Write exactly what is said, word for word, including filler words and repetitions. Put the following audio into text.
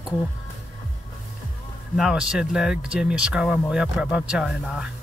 Na osiedle, gdzie mieszkała moja prababcia Ela.